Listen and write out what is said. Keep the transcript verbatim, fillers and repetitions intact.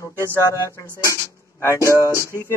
Notice जा रहा है फिर से। And three.